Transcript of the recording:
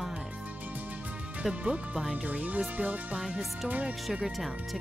The bookbindery was built by Historic Sugartown to